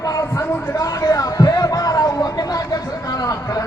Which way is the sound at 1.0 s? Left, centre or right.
Left.